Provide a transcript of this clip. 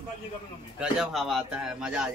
गजब हवा आता है, मजा आ।